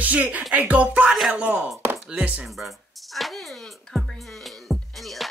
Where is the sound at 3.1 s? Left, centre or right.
Centre.